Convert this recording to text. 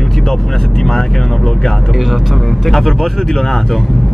Minuti dopo una settimana che non ho vloggato. Esattamente. A proposito di Lonato.